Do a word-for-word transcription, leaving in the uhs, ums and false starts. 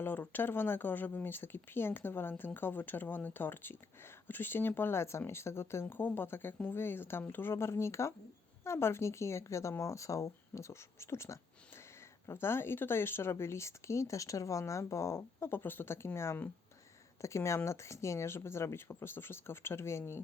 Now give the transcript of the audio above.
Koloru czerwonego, żeby mieć taki piękny walentynkowy czerwony torcik. Oczywiście nie polecam mieć tego tynku, bo tak jak mówię, jest tam dużo barwnika, a barwniki, jak wiadomo, są, no cóż, sztuczne. Prawda? I tutaj jeszcze robię listki, też czerwone, bo no po prostu taki miałam, takie miałam natchnienie, żeby zrobić po prostu wszystko w czerwieni.